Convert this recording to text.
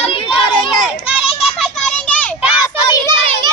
करेंगे। करेंगे भाई करेंगे। टास्क कंप्लीट करेंगे।